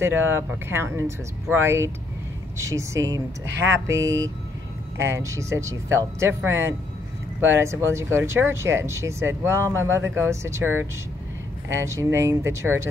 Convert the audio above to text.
Up, her countenance was bright. She seemed happy, and she said she felt different. But I said, well, did you go to church yet? And she said, well, my mother goes to church, and she named the church.